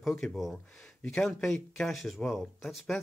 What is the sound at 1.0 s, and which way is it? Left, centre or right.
Speech, centre.